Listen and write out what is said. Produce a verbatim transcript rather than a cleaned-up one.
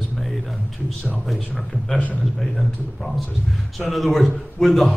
Made unto salvation, or confession is made unto the promises. So in other words, with the